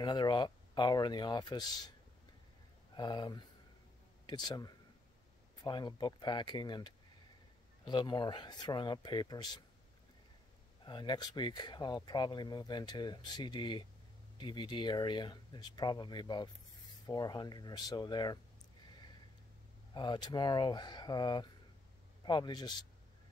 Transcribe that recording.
Another hour in the office. Did some final book packing and a little more throwing up papers. Next week I'll probably move into CD, DVD area. There's probably about 400 or so there. Tomorrow, probably just